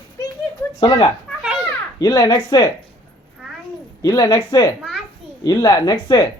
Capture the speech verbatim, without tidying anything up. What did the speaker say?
சொல்லுங்க. இல்லை, நெக்ஸ்ட். இல்லை, நெக்ஸ்ட். இல்லை, நெக்ஸ்ட்.